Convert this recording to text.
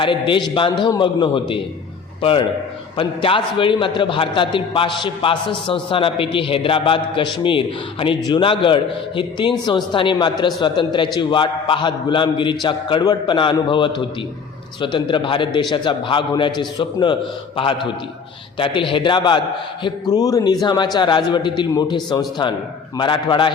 सारे देशबांधव मग्न होते. पण त्याचवेळी मात्र भारतातील 565 संस्थानापैकी हैदराबाद, काश्मीर आणि जुनागड ही तीन संस्थाने मात्र स्वातंत्र्याची वाट पाहत गुलामगिरीचा कडवटपणा अनुभवत होती. स्वतंत्र भारत देशाचा भाग होण्याचे स्वप्न पाहत होती. त्यातील हैदराबाद हे क्रूर निझामाच्या राजवटीतील मोठे संस्थान. मराठवाडा.